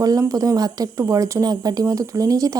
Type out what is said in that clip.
করলাম। প্রথমে ভাতটা একটু বরের জন্য এক বাটি মতো তুলে নিয়েছি।